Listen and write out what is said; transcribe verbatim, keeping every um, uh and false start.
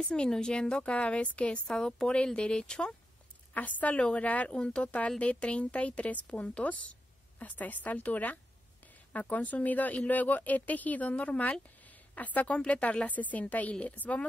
Disminuyendo cada vez que he estado por el derecho hasta lograr un total de treinta y tres puntos hasta esta altura ha consumido, y luego he tejido normal hasta completar las sesenta hileras. Vamos.